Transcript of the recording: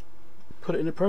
Put it in the